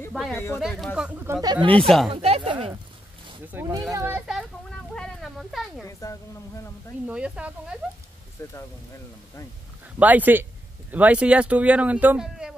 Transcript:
Vaya, por eso, contésteme. Misa. Contésteme. Un niño va a estar con una mujer en la montaña. ¿Quién estaba con una mujer en la montaña? ¿Y no yo estaba con él? Usted estaba con él en la montaña. Vaya, si ya estuvieron entonces.